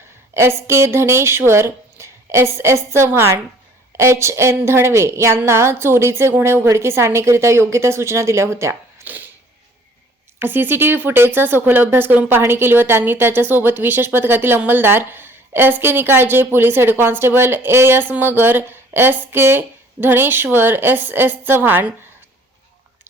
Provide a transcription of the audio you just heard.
S K. Dhaneshwar, S S. Chavan, H N. Dhanwe यांना चोरीचे गुन्हे उघडकीस आणण्याकरिता योग्य त्या सूचना दिल्या होत्या. सीसीटीव्ही फुटेजचा सखोल अभ्यास करून पाहणी केली व त्यांनी त्याच्यासोबत विशेष पथकातील अंमलदार S K. Nikalje, police head constable A S. Magar, S K. Dhaneshwar, S S. Chavan.